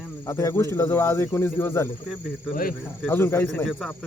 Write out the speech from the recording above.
आता या गोष्टीला जवळ आज 19 दिवस झाले, अजून काहीच नाही.